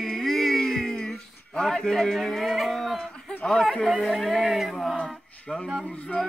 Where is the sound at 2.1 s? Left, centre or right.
Centre.